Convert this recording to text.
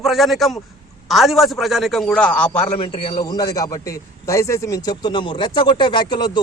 ప్రజానీకం, ఆదివాసీ ప్రజానీకం కూడా ఆ పార్లమెంటరియన్లో ఉన్నది. కాబట్టి దయచేసి మేము చెప్తున్నాము, రెచ్చగొట్టే వ్యాఖ్యలొద్దు.